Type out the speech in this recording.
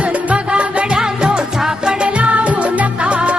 बघा गड्यांनो, झापड लावू नका.